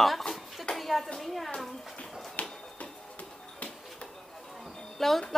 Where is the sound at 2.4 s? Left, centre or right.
Left.